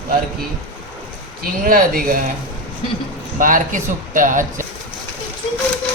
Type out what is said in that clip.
बारकी चिंगळा ती का बारकी सुकटा. अच्छा.